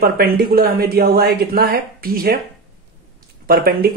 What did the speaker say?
Perpendicular हमें दिया हुआ है कितना है, P है। परपेंडिकुलर।